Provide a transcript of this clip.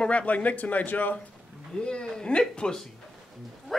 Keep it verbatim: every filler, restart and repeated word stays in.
Rap like Nick tonight, y'all. Yeah. Nick pussy.